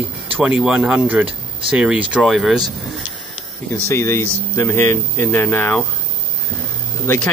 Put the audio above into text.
2100 series drivers. You can see them here in there now. They came